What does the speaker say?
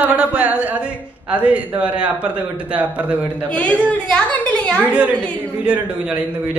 അവിടെ പോയി അത് എന്താ പറയാ, അപ്പുറത്തെ വീട്ടിലത്തെ അപ്പുറത്തെ വീടിന്റെ അപ്പുറത്തെ. ഏത് വീട്? ഞാൻ കണ്ടില്ല. ഞാൻ വീഡിയോയിലുണ്ട്, വീഡിയോയിലുണ്ട് കുഞ്ഞാളെ. ഇന്ന് വീഡിയോ.